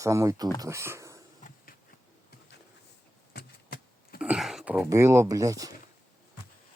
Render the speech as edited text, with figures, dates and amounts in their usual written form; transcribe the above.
Само й тут ось. Пробило, блядь.